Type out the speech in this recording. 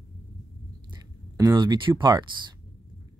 And then there'll be two parts.